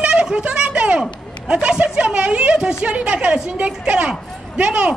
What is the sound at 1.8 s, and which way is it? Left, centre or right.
Speech, right.